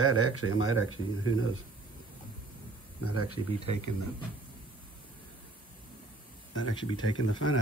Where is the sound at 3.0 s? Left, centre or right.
Left.